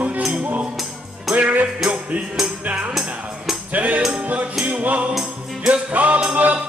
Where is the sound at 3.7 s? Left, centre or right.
Right.